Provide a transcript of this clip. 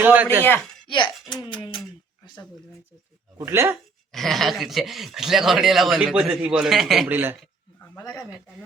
कोंबडी या. असं बोलवायचं ते. कुठल्या? कुठल्या कोंबडीला बोललो? कुठली पद्धती बोलायची कोंबडीला? आम्हाला काय माहिती. आम्ही.